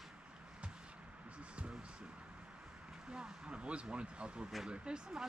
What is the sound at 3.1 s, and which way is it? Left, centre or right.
Vehicle, right.